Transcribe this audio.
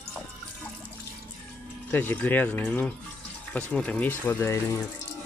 Тазик грязный, ну посмотрим, есть вода или нет.